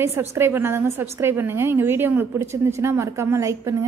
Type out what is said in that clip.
Subscribe பண்ணாதவங்க subscribe பண்ணுங்கள். எங்கள் வீடியோ உங்களுக்கு பிடிச்சிருந்துச்சுன்னா மறக்காமல் லைக் பண்ணுங்கள்.